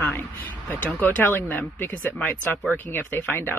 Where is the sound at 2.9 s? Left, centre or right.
Left.